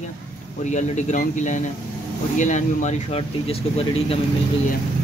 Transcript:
और ये already ground की लाइन है और ये लाइन भी हमारी शॉर्ट थी जिसके ऊपर रीडिंग हमें मिल गई है।